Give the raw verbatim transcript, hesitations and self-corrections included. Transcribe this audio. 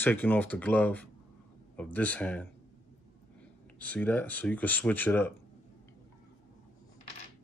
Taking off the glove of this hand. See that? So you can switch it up.